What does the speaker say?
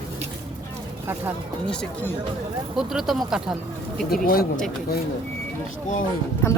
কাঁঠাল। জিনিসটা কি? ক্ষুদ্রতম কাঁঠাল পৃথিবীর সবচাইতে। আমরা।